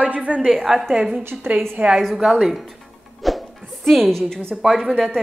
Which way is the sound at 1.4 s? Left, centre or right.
Right.